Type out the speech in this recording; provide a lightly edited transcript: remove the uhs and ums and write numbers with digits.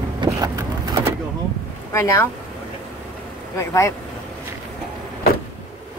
You go home? Right now? You want your pipe?